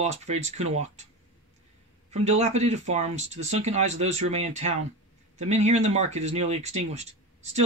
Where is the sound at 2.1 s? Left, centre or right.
Centre.